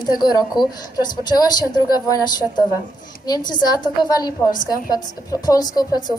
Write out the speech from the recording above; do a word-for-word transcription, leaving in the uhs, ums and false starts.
Roku rozpoczęła się druga wojna światowa. Niemcy zaatakowali Polskę, plac, polską placówkę.